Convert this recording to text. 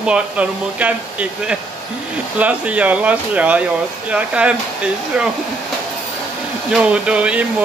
Unohtanut mun kämppiksen lasia hajosi ja kämppis joutuu.